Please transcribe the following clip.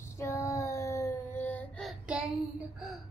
Again.